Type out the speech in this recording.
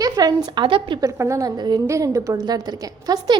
Okay friends, அதை prepare பண்ண நான் இந்த ரெண்டே ரெண்டு பொருள் தான் எடுத்திருக்கேன். ஃபஸ்ட்டு.